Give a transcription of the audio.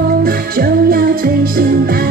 就要吹醒。